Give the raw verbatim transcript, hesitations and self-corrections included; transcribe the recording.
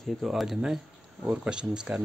थे, तो आज हमें और क्वेश्चंस करना।